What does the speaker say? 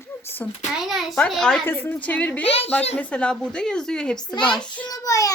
Musun? Aynen. Bak arkasını çevir bir. Bak mesela burada yazıyor, hepsi var. Şunu.